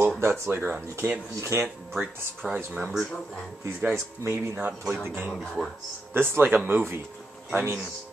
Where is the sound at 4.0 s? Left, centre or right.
Right.